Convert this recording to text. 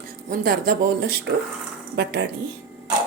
ಒಂದು ಅರ್ಧ ಬೌಲಷ್ಟು ಬಟಾಣಿ.